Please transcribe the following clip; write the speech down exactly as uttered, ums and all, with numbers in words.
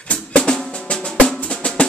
(no speech)